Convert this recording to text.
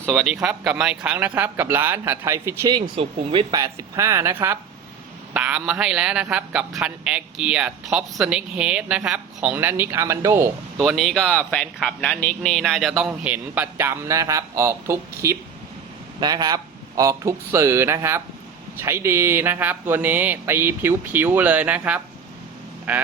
สวัสดีครับกลับมาอีกครั้งนะครับ กับร้านหาไทยฟิชชิ่งสุขุมวิท 85 นะครับ ตามมาให้แล้วนะครับ กับคันแอร์เกียร์ท็อปสเน็กเฮดนะครับ ของนันนิกอาร์มันโด ตัวนี้ก็แฟนคลับนันนิกนี่น่าจะต้องเห็นประจำนะครับ ออกทุกคลิป นะครับ ออกทุกสื่อนะครับ ใช้ดีนะครับ ตัวนี้ตีผิวๆเลยนะครับ